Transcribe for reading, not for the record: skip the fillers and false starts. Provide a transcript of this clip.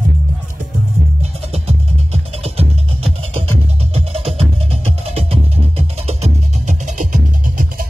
(no speech)